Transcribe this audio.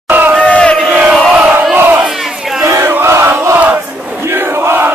You are lost! You are lost! You are